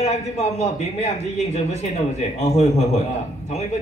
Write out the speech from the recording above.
ꯍꯥꯏꯕꯗꯤ ꯕꯦꯒ ꯃꯌꯥꯝꯁꯦ ꯌꯦꯡꯖꯟꯕ ꯁꯦꯟꯅꯕꯁꯦ꯫ ꯍꯣꯏ, ꯍꯣꯏ, ꯍꯣꯏ꯫ ꯊꯥꯡꯃꯩꯕꯟ꯫